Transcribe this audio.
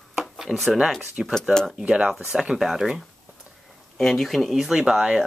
And so next, you get out the second battery, and you can easily buy